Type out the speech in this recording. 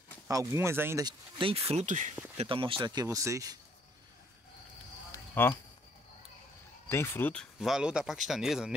Algumas ainda tem frutos. Vou tentar mostrar aqui a vocês. Ó. Tem fruto. Valor da paquistanesa.